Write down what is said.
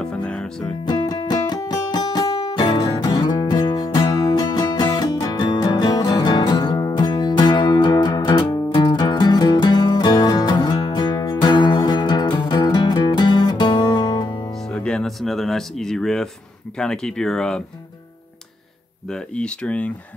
In there. So again, that's another nice easy riff. You kind of keep your the E string.